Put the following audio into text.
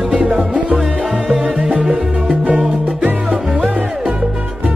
Maldita mujer. Digo mujer.